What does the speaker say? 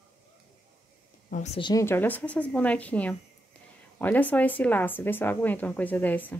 Nossa, gente, olha só essas bonequinhas. Olha só esse laço, vê se eu aguento uma coisa dessa.